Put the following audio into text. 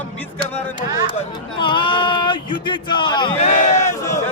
मीच करणार आहे म्हणतो. महायुतीचा.